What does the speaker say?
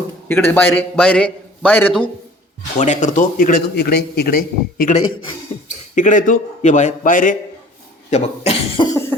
इकडे बाहेर ये, बाहेर ये, बाहेर ये. तू खोड्या करतो. इकडे तू, इकडे, इकडे, इकडे, इकडे तू ये बाहेर, बाहेर ये. ते बघ.